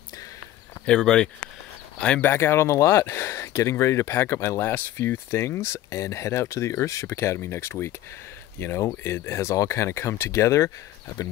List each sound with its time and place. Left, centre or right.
0.8 s speech: centre
2.2 s speech: left